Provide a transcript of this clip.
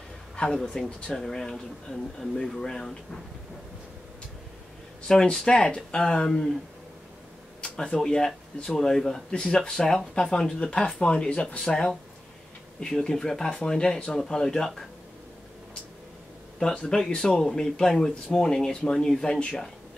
Hell of a thing to turn around and move around. So instead, I thought, yeah, it's all over. This is up for sale. The Pathfinder is up for sale. If you're looking for a Pathfinder, it's on Apolloduck. But the boat you saw me playing with this morning is my new venture.